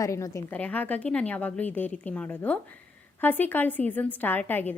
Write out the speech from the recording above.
ತರಕಾರಿನೂ ತಿಂತಾರೆ. ಹಾಗಾಗಿ ನಾನು ಯಾವಾಗಲೂ ಇದೇ ರೀತಿ ಮಾಡೋದು. ಹಸಿ ಕಾಳು ಸೀಸನ್ ಸ್ಟಾರ್ಟ್ ಆಗಿದೆ.